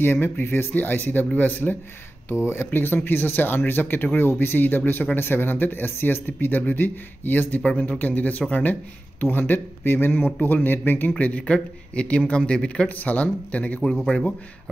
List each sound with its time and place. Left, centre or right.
0.0 s speech: left
7.6 s speech: left
9.2 s speech: left
12.8 s speech: left